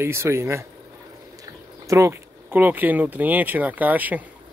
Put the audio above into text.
É isso aí, né? Coloquei nutriente na caixa.